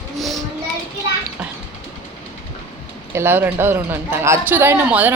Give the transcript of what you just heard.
எல்லாரும் ரெண்டாவது ரவுண்ட் வந்துட்டாங்க. அச்சு தான் இன்னும் மொதல்.